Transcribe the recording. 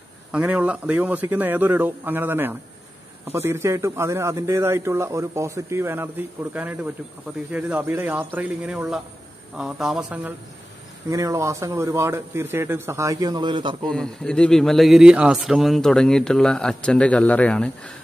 അങ്ങനെയുള്ള ദൈവം വസിക്കുന്ന ഏതൊരിടവും അങ്ങനെ തന്നെയാണ്. അപ്പോൾ തീർച്ചയായിട്ടും അതിന് അതിന്റേതായിട്ടുള്ള ഒരു പോസിറ്റീവ് എനർജി കൊടുക്കാനായിട്ട് പറ്റും. അപ്പോൾ തീർച്ചയായിട്ടും അബിയുടെ യാത്രയിൽ ഇങ്ങനെയുള്ള താമസങ്ങൾ, ഇങ്ങനെയുള്ള വാസങ്ങൾ ഒരുപാട് തീർച്ചയായിട്ടും സഹായിക്കും എന്നുള്ളതിൽ തർക്കമൊന്നുമില്ല. ഇത് വിമലഗിരി ആശ്രമം തുടങ്ങിയിട്ടുള്ള അച്ഛന്റെ കല്ലറയാണ്.